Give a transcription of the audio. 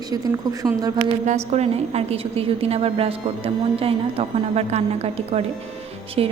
কিছুদিন খুব সুন্দরভাবে ব্রাশ করে নেয়, আর কিছু কিছু দিন আবার ব্রাশ করতে মন চায় না, তখন আবার কান্নাকাটি করে। সেই।